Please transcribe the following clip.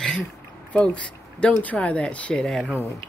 Folks, don't try that shit at home.